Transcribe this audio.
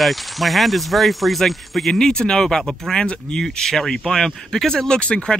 My hand is very freezing, but you need to know about the brand new cherry biome because it looks incredible.